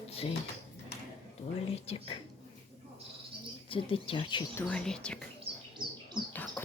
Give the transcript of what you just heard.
Цей туалетик. Це дитячий туалетик. Отак.